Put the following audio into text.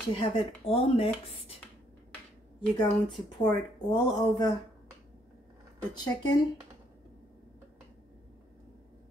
You have it all mixed. You're going to pour it all over the chicken.